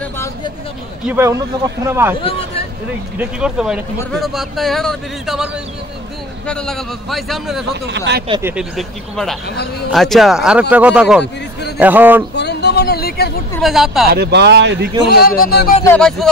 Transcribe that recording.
কি ভাই উন্নত করছে না ভাই? এটা কি করছে ভাই? এটা কি করছে? বাদ নাই, হেডার ব্রিজ আমার পেটে লাগাল ভাই সামনে সত। এটা কি কুমারা? আচ্ছা আরেকটা কথা কোন এখন। আরে ভাই, লিকের মনে।